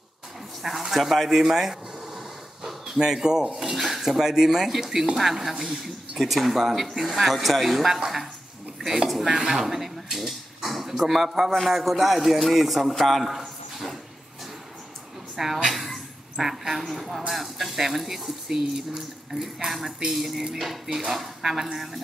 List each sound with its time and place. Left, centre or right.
0.6 s speech: centre
1.4 s a sound: centre
3.0 s speech: centre
3.5 s speech: centre
15.3 s a woman's voice: centre